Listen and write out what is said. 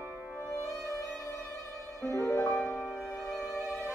(no speech)